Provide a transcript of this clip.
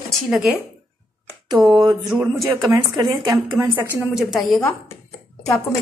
अच्छी लगे तो ज़रूर मुझे कमेंट्स करें, कमेंट सेक्शन में मुझे बताइएगा कि आपको मेरी।